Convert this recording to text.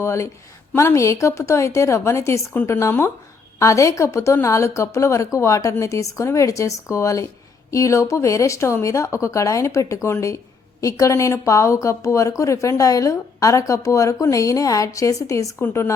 మనం ఏ కప్పుతో అయితే రవ్వని తీసుకుంటున్నామో అదే కప్పుతో 4 కప్పుల వరకు వాటర్ని తీసుకొని వేడి చేసుకోవాలి. ఈలోపు వేరే స్టవ్ మీద ఒక కడాయిని పెట్టుకోండి. ఇక్కడ నేను పావు కప్పు వరకు రిఫైండ్ ఆయిల్, అర కప్పు వరకు నెయ్యిని యాడ్ చేసి తీసుకుంటున్నాను.